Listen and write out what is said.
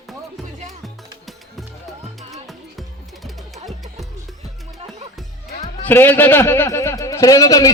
Shreyas Dada, Shreyas Dada.